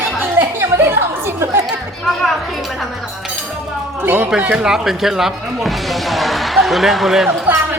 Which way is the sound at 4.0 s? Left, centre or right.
Right.